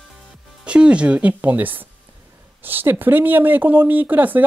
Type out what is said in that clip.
91本です。そしてプレミアムエコノミークラスが